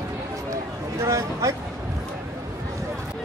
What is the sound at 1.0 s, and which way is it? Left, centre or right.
Speech, right.